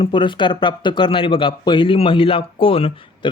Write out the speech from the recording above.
पुरस्कार प्राप्त करणारी बघा पहिली महिला कोण? तर